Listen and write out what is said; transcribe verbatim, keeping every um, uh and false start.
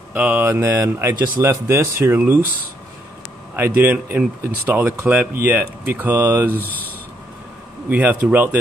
Uh, and then I just left this here loose. I didn't in install the clamp yet because we have to route this.